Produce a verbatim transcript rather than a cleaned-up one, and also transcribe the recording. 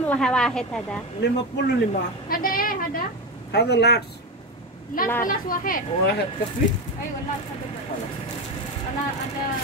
واحد هذا؟ Lima puluh lima. هذا ايه هذا؟ هذا large. Large خلاص واحد. واحد كفي؟ ايوه large هذا. خلاص. انا.